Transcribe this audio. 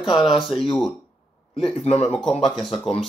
Corner and seh, "Youth, if nuh mek mi come back yah so come